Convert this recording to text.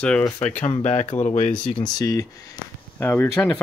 So if I come back a little ways, you can see we were trying to